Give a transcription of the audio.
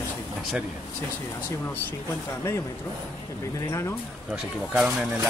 En serie. Sí, así unos 50, medio metro, el primer enano. Pero se equivocaron en el